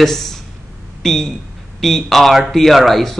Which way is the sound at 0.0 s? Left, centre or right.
Centre.